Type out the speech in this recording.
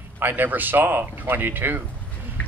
I never saw 22.